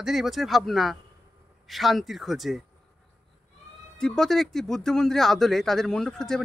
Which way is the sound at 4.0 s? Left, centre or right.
Centre.